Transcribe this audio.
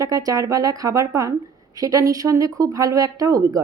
টাকা চারবেলা খাবার পান, সেটা নিঃসন্দেহে খুব ভালো একটা অভিজ্ঞতা।